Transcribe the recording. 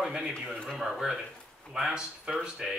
Probably many of you in the room are aware that last Thursday,